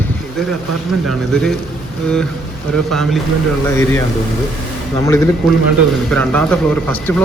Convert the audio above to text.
ഇതൊരു അപ്പാർട്ട്മെന്റ് ആണ്. ഇതൊരു ഓരോ ഫാമിലിക്ക് വേണ്ടിയുള്ള ഏരിയ ആണെന്ന് തോന്നുന്നത്. നമ്മളിതിൽ കൂടുതൽ വേണ്ടി വരുന്നില്ല. ഇപ്പോൾ രണ്ടാമത്തെ ഫ്ലോർ, ഫസ്റ്റ് floor.